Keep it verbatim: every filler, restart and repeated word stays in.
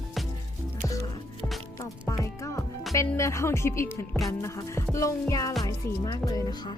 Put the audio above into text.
นะคะ ต่อไปก็เป็นเนื้อทองทิพย์อีกเหมือนกันนะคะ ลงยาหลายสีมากเลยนะคะ